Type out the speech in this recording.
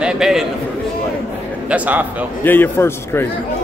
That bad in the first. Like, that's how I felt. Yeah, your first is crazy.